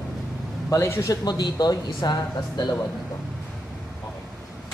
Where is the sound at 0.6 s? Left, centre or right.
Left.